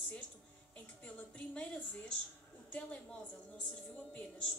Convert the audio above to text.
Concerto em que pela primeira vez o telemóvel não serviu apenas.